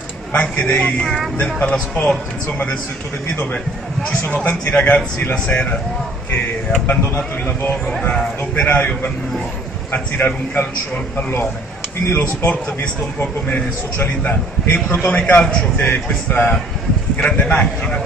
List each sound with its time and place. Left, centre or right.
0.3 s speech: left
4.0 s speech: left
7.2 s a man's voice: left